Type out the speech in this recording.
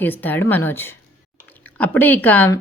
తీస్తాడు మనోజ్. అప్పుడే ఇక.